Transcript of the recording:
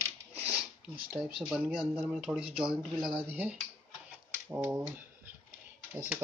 इस टाइप से बन गया। अंदर मैंने थोड़ी सी जॉइंट भी लगा दी है और ऐसे।